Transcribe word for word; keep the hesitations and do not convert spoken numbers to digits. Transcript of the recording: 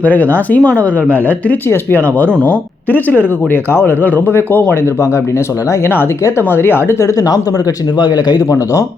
பிறகுதான் சீமானவர்கள் மேல திருச்சி எஸ்பியான வருணும் திருச்சியில் இருக்கக்கூடிய காவலர்கள் ரொம்பவே கோபம் அடைந்திருப்பாங்க அப்படின்னு சொல்லலாம். ஏன்னா அதுக்கேற்ற மாதிரி அடுத்தடுத்து நாம் தமிழர் கட்சி நிர்வாகிகளை கைது பண்ணதும்.